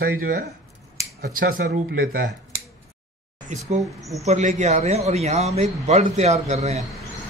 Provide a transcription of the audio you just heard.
जो है अच्छा सा रूप लेता है। इसको ऊपर लेके आ रहे हैं और यहाँ हम एक बर्ड तैयार कर रहे हैं।